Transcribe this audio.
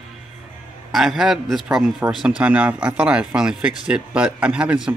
I've had this problem for some time now. I thought I had finally fixed it, but I'm having some